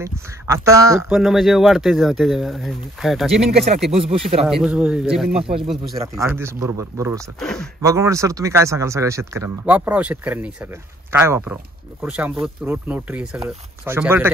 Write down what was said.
आता उत्पन्न म्हणजे वाढते त्याच्या ह्याने, खाया टाकल्यामुळे. जमीन कशी राहते? भुसभुशीत राहते. जमीन भुसभुशीत राहते. महत्वाची भुसभुशीत राहते. अगदीच बरोबर बरोबर सर. बघून सर, तुम्ही काय सांगाल सगळ्या शेतकऱ्यांना? वापरावं शेतकऱ्यांनी सगळं. काय वापरावं? कृषी अमृत, रूट न्यूट्री, हे सगळं. 100%.